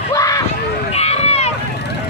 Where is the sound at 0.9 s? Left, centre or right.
Left.